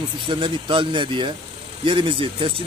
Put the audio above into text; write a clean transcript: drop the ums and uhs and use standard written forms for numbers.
İşlemlerin iptaline diye yerimizi tescil.